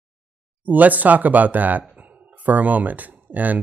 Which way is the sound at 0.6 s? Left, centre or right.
Right.